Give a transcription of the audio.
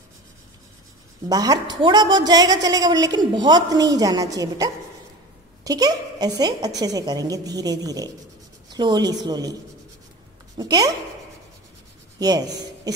बाहर थोड़ा बहुत जाएगा चलेगा, लेकिन बहुत नहीं जाना चाहिए बेटा, ठीक है। ऐसे अच्छे से करेंगे, धीरे धीरे, slowly slowly, okay, yes.